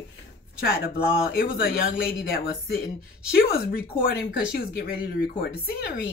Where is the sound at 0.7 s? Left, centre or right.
Left.